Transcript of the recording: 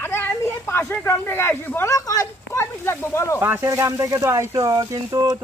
আরে আমি এই পাশের গ্রাম থেকে আইছি, বলো কয় পিস লাগবে বলো। পাশের গ্রাম থেকে তো আইছো, কিন্তু।